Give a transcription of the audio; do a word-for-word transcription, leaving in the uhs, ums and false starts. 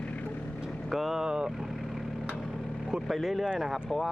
ก็ ขุดไปเรื่อยๆนะครับ เพราะว่า